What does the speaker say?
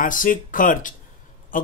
માસિક ખર્ચ.